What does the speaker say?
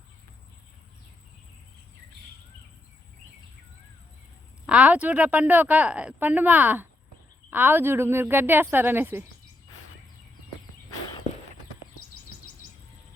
ఆవు చూడరా పండు, పండుమా ఆవు చూడు, మీరు గడ్డి వేస్తారనేసి.